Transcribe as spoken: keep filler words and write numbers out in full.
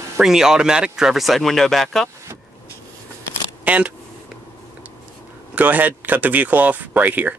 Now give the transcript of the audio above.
Bring the automatic driver's side window back up and go ahead, cut the vehicle off right here.